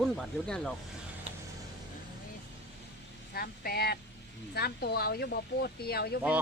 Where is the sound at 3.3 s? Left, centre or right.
Left.